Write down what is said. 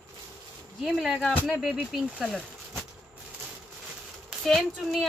ये मिलेगा आपने baby pink colour, same चुन्नी।